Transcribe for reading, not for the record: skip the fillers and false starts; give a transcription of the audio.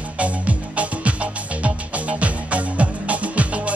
Dale tu cuerpo.